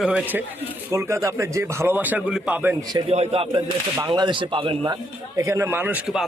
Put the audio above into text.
হয়েছে। কলকাতা আপনি যে ভালোবাসাগুলি পাবেন সেটি হয়তো আপনাদের দেশে বাংলাদেশে পাবেন না। এখানে মানুষ খুব।